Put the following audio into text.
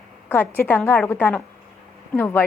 ఖచ్చితంగా అడుగుతాను. నువ్వు.